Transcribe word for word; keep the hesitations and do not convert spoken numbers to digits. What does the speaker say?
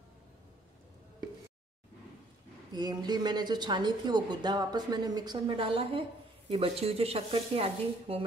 ये इमली मैंने जो छानी थी वो गुद्दा वापस मैंने मिक्सर में डाला है। ये बची हुई जो शक्कर थी आधी वो।